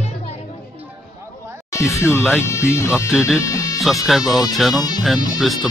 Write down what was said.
If you like being updated, subscribe our channel and press the